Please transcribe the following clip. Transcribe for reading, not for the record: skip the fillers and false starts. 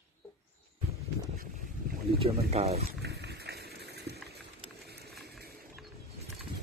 Only German tiles.